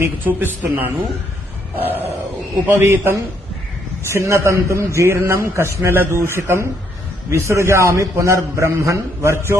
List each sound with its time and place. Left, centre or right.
0.3 s a man's voice: right